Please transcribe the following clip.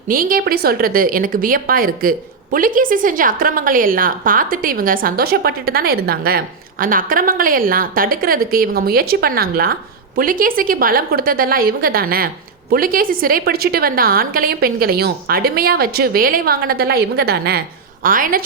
நீங்க எப்படி சொல்றது எனக்கு வியப்பா இருக்கு. புலிகேசி செஞ்ச அக்கிரமங்களை எல்லாம் பார்த்துட்டு இவங்க சந்தோஷப்பட்டுட்டு தானே இருந்தாங்க. அந்த அக்கிரமங்களை எல்லாம் தடுக்கிறதுக்கு இவங்க முயற்சி பண்ணாங்களா? புலிகேசிக்கு பலம் கொடுத்ததெல்லாம் இவங்க தானே. புலிகேசி சிறைப்பிடிச்சிட்டு வந்த ஆண்களையும் பெண்களையும் அடிமையா வச்சு வேலை வாங்கினதெல்லாம் இவங்க தானே. ஆயனர்.